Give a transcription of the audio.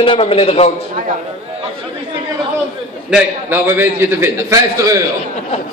Nummer, meneer De Groot. Nee, nou, we weten je te vinden. €50.